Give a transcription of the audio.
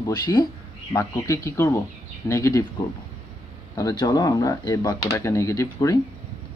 বসিয়ে বাক্যকে কি করব? নেগেটিভ করব। তাহলে চলো আমরা এই বাক্যটাকে নেগেটিভ করি।